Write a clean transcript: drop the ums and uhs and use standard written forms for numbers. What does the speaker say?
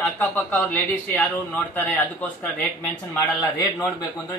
ಅಕ್ಕಪಕ್ಕ ಅವ್ರ ಲೇಡೀಸ್ ಯಾರು ನೋಡ್ತಾರೆ, ಅದಕ್ಕೋಸ್ಕರ ರೇಟ್ ಮೆನ್ಷನ್ ಮಾಡಲ್ಲ. ರೇಟ್ ನೋಡ್ಬೇಕು ಅಂದ್ರೆ.